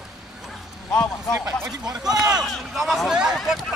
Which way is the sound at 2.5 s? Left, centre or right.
Centre.